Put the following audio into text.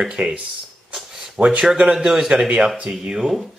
Case. What you're going to do is going to be up to you.